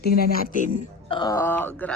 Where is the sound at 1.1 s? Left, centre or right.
Centre.